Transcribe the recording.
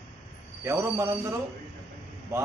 ఎవరు మనందరూ?